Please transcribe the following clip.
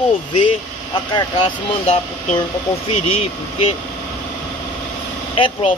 Remover a carcaça e mandar pro torno para conferir, porque é